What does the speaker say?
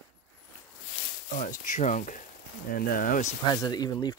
on its trunk, and I was surprised that it even leafed.